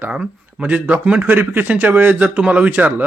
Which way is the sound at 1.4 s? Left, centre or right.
Right.